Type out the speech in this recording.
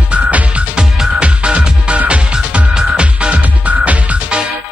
(no speech)